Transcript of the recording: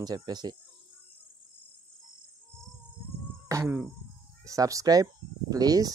చెప్పేసి. Subscribe please.